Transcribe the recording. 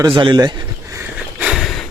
झालेलं आहे.